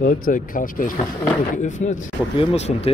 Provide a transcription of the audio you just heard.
Werkzeugkasten ist nach oben geöffnet. Probieren wir es von